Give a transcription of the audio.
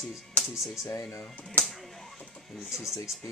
T6A now. And the T6B.